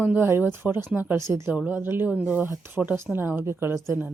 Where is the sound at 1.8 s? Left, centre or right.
Right.